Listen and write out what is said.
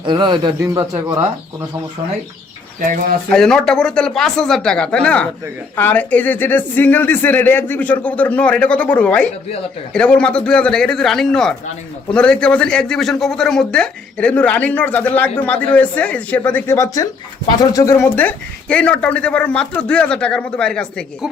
এটা ডিম বাচ্চা করা, কোনো সমস্যা নেই, ট্যাগও আছে। আচ্ছা, নটটা পড়বে তাহলে 5000 টাকা, তাই না? 5000 টাকা। আর এই যে যেটা সিঙ্গেল দিচ্ছেন, এটা এক্সিবিশন কবুতর নর, এটা কত পড়বে ভাই? এটা 2000 টাকা। এটা পড়বে মাত্র 2000 টাকা। এটা কি রানিং নর? রানিং নর। বন্ধুরা দেখতে পাচ্ছেন এক্সিবিশন কবুতরের মধ্যে এটা কিন্তু রানিং নর, যাদের লাগবে মাদি রয়েছে, এই শেপটা দেখতে পাচ্ছেন পাথর চোখের মধ্যে, এই নটটাও নিতে পারবেন মাত্র 2000 টাকার মধ্যে বাইরের কাছ থেকে। খুব।